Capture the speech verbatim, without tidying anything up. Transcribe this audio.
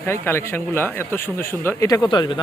কালেকশনগুলো এত সুন্দর সুন্দর। এটা কত আসবে?